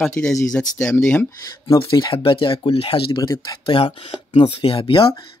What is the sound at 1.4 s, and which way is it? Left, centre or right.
Speech, left.